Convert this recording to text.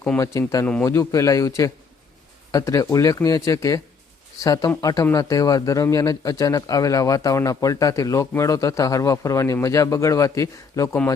લોકોમાં ચિંતાનું મોજું ફેલાયું છે. અત્રે ઉલ્લેખનીય છે કે સાતમ આઠમના તહેવાર દરમિયાન જ અચાનક આવેલા વાતાવરણના પલટાથી લોકમેળો તથા હરવા ફરવાની મજા બગડવાથી લોકોમાં.